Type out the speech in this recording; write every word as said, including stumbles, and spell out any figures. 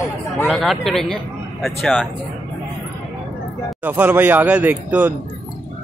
मुलाकात करेंगे। अच्छा, जफर भाई आ गए, देखते हो।